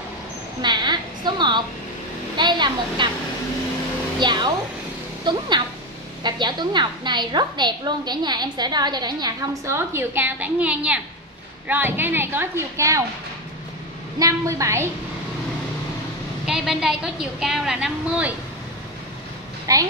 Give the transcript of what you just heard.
Mã số 1. Đây là một cặp giảo Tuấn Ngọc. Cặp giảo Tuấn Ngọc này rất đẹp luôn cả nhà, em sẽ đo cho cả nhà thông số chiều cao tán ngang nha. Rồi cây này có chiều cao 57. Cây bên đây có chiều cao là 50. Tán.